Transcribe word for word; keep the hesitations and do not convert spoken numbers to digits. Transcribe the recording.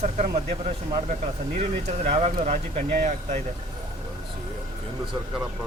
ಸರ್ಕಾರ ಮಧ್ಯಪ್ರವೇಶ ಮಾಡಬೇಕಲ್ಲ ಸರ್. ನೀರಿನ ವಿಚಾರದಲ್ಲಿ ಯಾವಾಗಲೂ ರಾಜ್ಯಕ್ಕೆ ಅನ್ಯಾಯ ಆಗ್ತಾ ಇದೆ. ಕೇಂದ್ರ ಸರ್ಕಾರ.